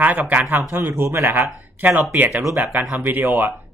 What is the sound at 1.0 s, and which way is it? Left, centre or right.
Speech, right.